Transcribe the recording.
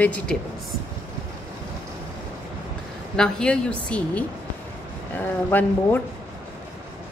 Vegetables. Now here you see one more.